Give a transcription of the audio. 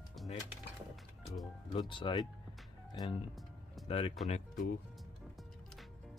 Connect to load side and direct connect to.